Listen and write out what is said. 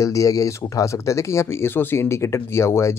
दिया गया है, जिसको उठा सकते हैं। देखिए यहाँ पे SOC indicator दिया हुआ है।